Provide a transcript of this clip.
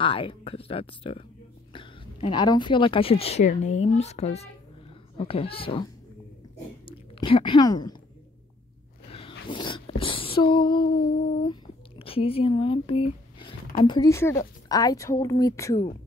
I, because that's the... And I don't feel like I should share names, because... Okay, so... So... Cheesy and Lampy. I'm pretty sure that I told me to.